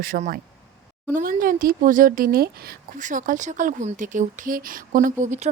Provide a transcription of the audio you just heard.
সময়। হনুমান জয়ন্তী পুজোর দিনে খুব সকাল সকাল ঘুম থেকে উঠে কোনো পবিত্র।